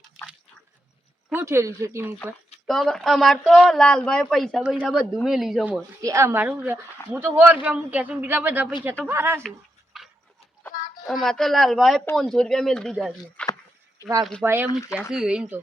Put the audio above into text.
શું થયેલું છે ટીમ ઉપર? તો અમાર તો લાલભાઈ પૈસા પૈસા બધું મેલી છે મોય. તે અમારું છે. હું તો 100 રૂપિયા મૂક્યા છે, બીજા બધા પૈસા તો મારા છે. અમાર તો લાલભાઈ 500 રૂપિયા મેલી દીધા છે. વાઘુભાઈ મૂક્યા છે એમ તો.